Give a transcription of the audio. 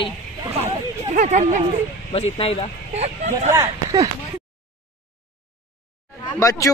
बस इतना ही था। बच्चू।